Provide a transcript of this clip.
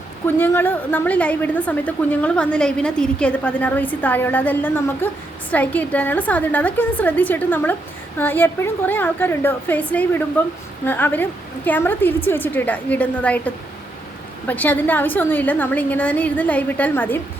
കുഞ്ഞുങ്ങൾ നമ്മൾ ലൈവ് ഇടുന്ന സമയത്ത് കുഞ്ഞുങ്ങൾ വന്ന് ലൈവിനെ തിരിക്കരുത്, 16 വയസ്സിൽ താഴെയുള്ള അതെല്ലാം നമുക്ക് സ്ട്രൈക്ക് കിട്ടാനുള്ള സാധ്യതയുണ്ട്. അതൊക്കെ ഒന്ന് ശ്രദ്ധിച്ചിട്ട് നമ്മൾ എപ്പോഴും കുറേ ആൾക്കാരുണ്ട് ഫേസ് ലൈവ് ഇടുമ്പം അവർ ക്യാമറ തിരിച്ച് വെച്ചിട്ട് ഇടുന്നതായിട്ട്. പക്ഷേ അതിന്റെ ആവശ്യമൊന്നുമില്ല, നമ്മളിങ്ങനെ തന്നെ ഇരുന്ന് ലൈവ് ഇട്ടാൽ മതി.